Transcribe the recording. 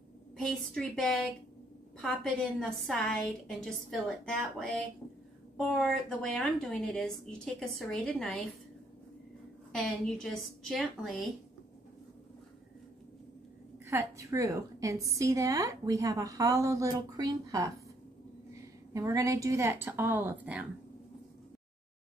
pastry bag, pop it in the side and just fill it that way. Or the way I'm doing it is you take a serrated knife and you just gently cut through, and see that? We have a hollow little cream puff. And we're going to do that to all of them.